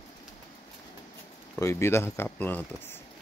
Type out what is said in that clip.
Proibido arrancar plantas.